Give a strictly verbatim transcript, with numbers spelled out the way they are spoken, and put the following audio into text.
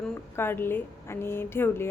काढले आणि ठेवले.